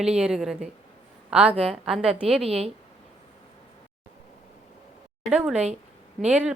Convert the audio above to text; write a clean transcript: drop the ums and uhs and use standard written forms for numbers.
வெளியேறுகிறது. ஆக அந்த தேதியை கடவுளை நேரில்.